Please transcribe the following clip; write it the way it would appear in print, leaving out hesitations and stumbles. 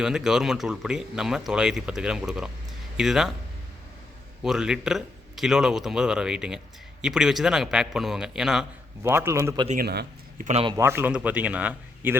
வந்து government rule படி நம்ம 910 கிராம் கொடுக்குறோம். இதுதான் ஒரு லிட்டர் கிலோவில் ஊற்றும் போது வர வெயிட்டுங்க. இப்படி வச்சு தான் நாங்கள் பேக் பண்ணுவோங்க. ஏன்னா பாட்டில் வந்து பார்த்திங்கன்னா, இப்போ நம்ம பாட்டில் வந்து பார்த்திங்கன்னா இது.